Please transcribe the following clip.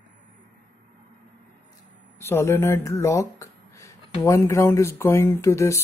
Solenoid lock. One ground is going to this